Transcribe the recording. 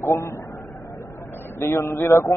لينذركم.